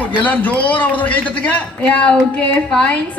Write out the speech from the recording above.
எல்லாரும் ஜோரா ஒரு தடவை கை தட்டுங்க. Yeah, okay, fine.